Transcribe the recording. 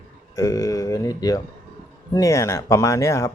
เออนิดเดียว เนี่ยนะประมาณเนี้ยครับ